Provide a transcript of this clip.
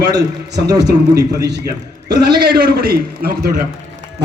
ഒരുപാട് സന്തോഷത്തോടു കൂടി പ്രതീക്ഷിക്കാം. ഒരു നല്ല ഗൈഡോട് കൂടി നമുക്ക് തുടരാം.